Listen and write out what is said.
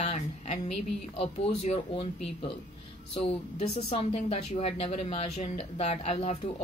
And maybe oppose your own people. So this is something that you had never imagined, that I will have to